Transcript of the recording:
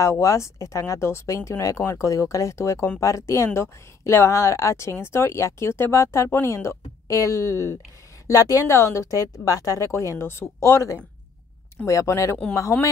Aguas están a $2.29 con el código que les estuve compartiendo. Y le van a dar a Chain Store y aquí usted va a estar poniendo la tienda donde usted va a estar recogiendo su orden. Voy a poner un más o menos.